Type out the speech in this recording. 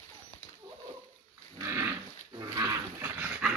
(no speech)